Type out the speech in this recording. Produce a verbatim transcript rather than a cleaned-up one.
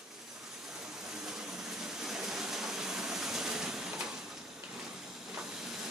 (no speech)